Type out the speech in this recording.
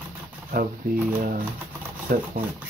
of the set point.